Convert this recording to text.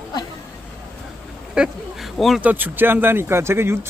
오늘 또 축제한다니까 제가.